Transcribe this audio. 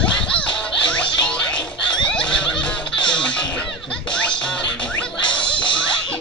江南乡的保护神应该纳入到发现。